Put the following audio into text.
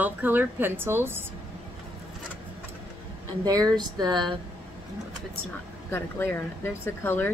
Color pencils. And there's the, I don't know if it's not got a glare on it, there's the color.